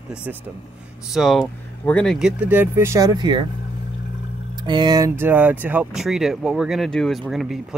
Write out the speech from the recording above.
the system. So we're going to get the dead fish out of here, and to help treat it, what we're going to do is we're going to be